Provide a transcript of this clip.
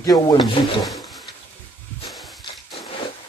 Uwe mzito.